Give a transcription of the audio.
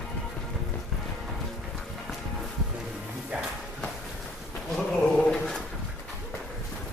Ei mikä.